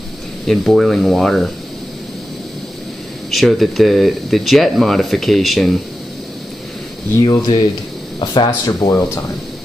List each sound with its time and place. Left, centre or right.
0.5 s speech: centre
3.3 s speech: centre
7.2 s speech: left
8.2 s speech: left